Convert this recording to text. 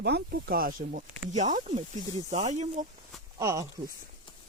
Вам покажемо, як ми підрізаємо агрус.